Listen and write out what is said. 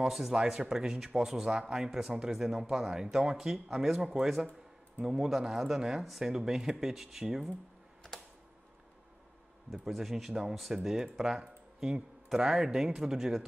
Nosso slicer para que a gente possa usar a impressão 3D não planar. Então aqui a mesma coisa, não muda nada, né? Sendo bem repetitivo. Depois a gente dá um CD para entrar dentro do diretório.